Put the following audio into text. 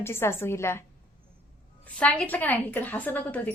आमची सासू हिला सांगितलं का नाही? इकडे हसू नको होती.